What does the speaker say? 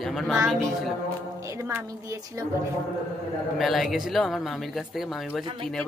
আমার মামি দিয়েছিল। এর মামি দিয়েছিল কিনে। মেলায় গেছিল আমার মামির কাছ থেকে, মামি বলছে কিনে।